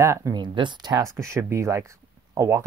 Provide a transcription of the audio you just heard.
I mean, this task should be like a walk.